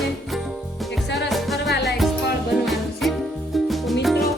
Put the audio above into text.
એક સરસ ફરવા લાયક સ્થળ બનવાનું છે. તો મિત્રો.